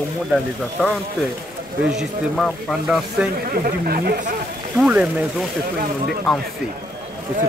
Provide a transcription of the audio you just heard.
Dans les attentes, et justement pendant 5 ou 10 minutes, toutes les maisons se sont inondées en feu. Et c'est